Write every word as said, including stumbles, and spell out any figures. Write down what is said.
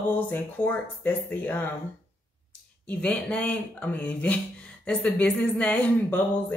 Bubbles and Corks. That's the um event name. I mean, event. That's the business name, Bubbles.